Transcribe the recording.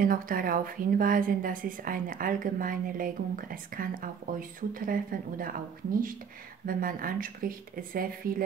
Noch darauf hinweisen, das ist eine allgemeine Legung, es kann auf euch zutreffen oder auch nicht. Wenn man anspricht, sehr viele.